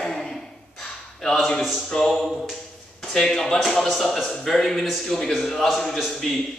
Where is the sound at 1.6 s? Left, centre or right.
Centre.